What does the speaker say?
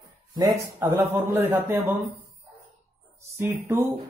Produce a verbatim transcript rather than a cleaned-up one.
Next अगला formula दिखाते हैं अब हम, C two.